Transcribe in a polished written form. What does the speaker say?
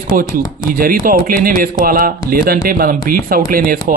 వేసుకోవచ్చు. ఈ జరీతో అవుట్లైనే వేసుకోవాలా, లేదంటే మనం బీట్స్ అవుట్లైన్ వేసుకోవాలా?